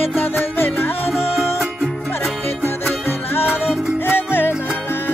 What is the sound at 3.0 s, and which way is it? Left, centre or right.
Music, left.